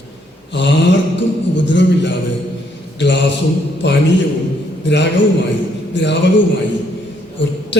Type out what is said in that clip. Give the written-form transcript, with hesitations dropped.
ആർക്കും ഉപദ്രവമില്ലാതെ ഗ്ലാസും പാനീയവും ദ്രാവകവുമായി ഒറ്റ.